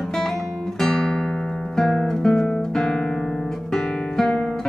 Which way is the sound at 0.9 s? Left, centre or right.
Centre.